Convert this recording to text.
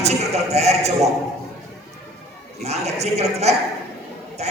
சீக்கிரத்தில் தயாரிச்சிருவோம். நாங்க சீக்கிரத்துல.